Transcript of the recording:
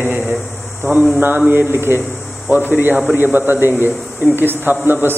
हैं, तो हम नाम ये लिखे और फिर यहाँ पर ये बता देंगे इनकी स्थापना बस।